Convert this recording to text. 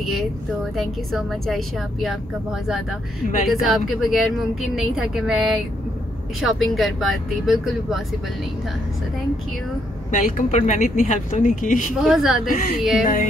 ये तो thank you so much Ayesha आपी, आपका बहुत ज़्यादा, because आपके बगैर मुमकिन नहीं था कि मैं शॉपिंग कर पाती, बिल्कुल भी पॉसिबल नहीं था। So thank you. Welcome. पर मैंने इतनी हेल्प तो नहीं की। बहुत ज़्यादा की है।